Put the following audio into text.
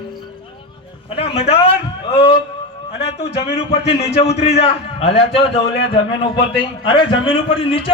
અરે મદન, અને તું જમીન ઉપરથી નીચે ઉતરી જા. અલ્યા, ચો જવું લે જમીન ઉપરથી? અરે, જમીન ઉપરથી નીચે.